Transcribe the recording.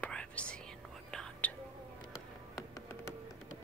Privacy and whatnot.